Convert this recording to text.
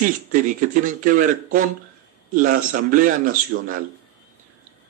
Existen y que tienen que ver con la Asamblea Nacional.